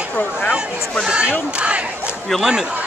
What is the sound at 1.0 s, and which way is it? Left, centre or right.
Speech, centre.